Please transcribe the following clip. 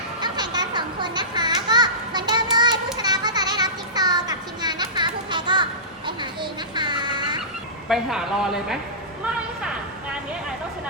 ต้องแข่งกันสองคนนะคะ ก็เหมือนเดิมเลย ผู้ชนะก็จะได้รับจิ๊กซอว์กับทีมงานนะคะ ผู้แพ้ก็ไปหาเองนะคะ ไปหารอเลยไหม ไม่ค่ะ งานนี้ไอต้องชนะ